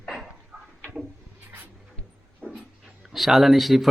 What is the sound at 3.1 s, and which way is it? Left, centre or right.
Speech, centre.